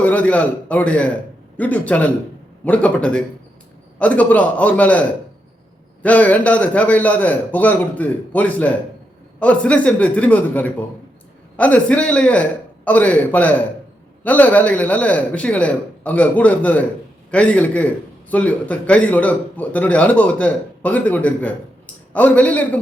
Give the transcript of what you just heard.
விரோதிகளால் அவருடைய YouTube channel முடக்கப்பட்டது. அதுக்கப்புறம் அவர் மேலே தேவையில்லாத புகார் கொடுத்து போலீஸில் அவர் சிறை சென்று திரும்பி வந்திருக்கார். இப்போ அந்த சிறையிலேயே அவர் பல நல்ல வேலைகளை, நல்ல விஷயங்களை அங்கே கூட இருந்த கைதிகளுக்கு சொல்லி கைதிகளோட தன்னுடைய அனுபவத்தை பகிர்ந்து கொண்டிருக்கிறார். அவர் வெளியில் இருக்கும்.